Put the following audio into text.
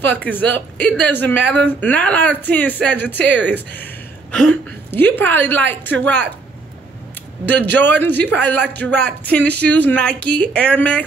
Fuck is up. It doesn't matter. 9 out of 10 Sagittarius. You probably like to rock the Jordans. You probably like to rock tennis shoes, Nike, Air Max.